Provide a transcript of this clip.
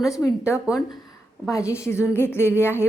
2च मिनटं आपण भाजी शिजून घेतलेली आहे.